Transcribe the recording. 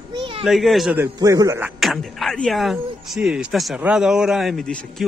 La iglesia del pueblo, la Candelaria. Sí, está cerrada ahora, me dice.